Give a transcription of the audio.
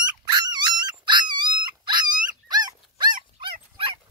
(no speech)